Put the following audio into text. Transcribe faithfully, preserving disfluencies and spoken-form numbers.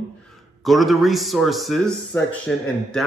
Go to the resources section and download.